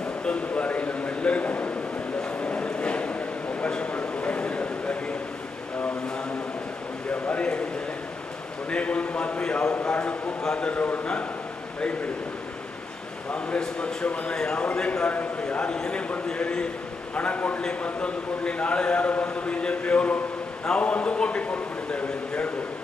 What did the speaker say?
ಮತ್ತೊಂದು ಬಾರಿ ನಮ್ಮೆಲ್ಲರಿಗೂ, ಎಲ್ಲ ಸ್ನೇಹಿತರಿಗೆ ಅವಕಾಶ ಮಾಡಿಕೊಟ್ಟಿದ್ದೀರಿ. ಅದಕ್ಕಾಗಿ ನಾನು ನಿಮಗೆ ಆಭಾರಿಯಾಗಿದ್ದೇನೆ. ಕೊನೆಗೊಂದು ಮಾತು, ಯಾವ ಕಾರಣಕ್ಕೂ ಖಾದರ್ ಅವ್ರನ್ನ ಕೈ ಬಿಡಬಾರ್ದು. ಕಾಂಗ್ರೆಸ್ ಪಕ್ಷವನ್ನು ಯಾವುದೇ ಕಾರಣಕ್ಕೂ ಯಾರು ಏನೇ ಬಂದು ಹೇಳಿ, ಹಣ ಕೊಡಲಿ, ಮತ್ತೊಂದು ಕೊಡಲಿ, ನಾಳೆ ಯಾರೋ ಬಂದು BJPಯವರು ನಾವು 1 ಕೋಟಿ ಕೊಟ್ಬಿಡ್ತೇವೆ ಅಂತ ಹೇಳ್ಬೋದು.